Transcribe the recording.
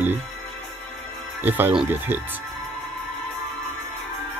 If I don't get hit.